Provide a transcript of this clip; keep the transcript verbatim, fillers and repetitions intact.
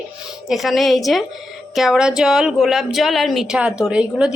এখানে এই যে কেওড়া জল, গোলাপ জল আর মিঠা আতর, এইগুলো।